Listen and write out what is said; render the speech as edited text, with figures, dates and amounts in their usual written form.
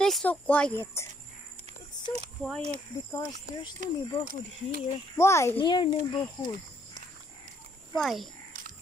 It's so quiet. It's so quiet because there's no neighborhood here. Why? Near neighborhood. Why?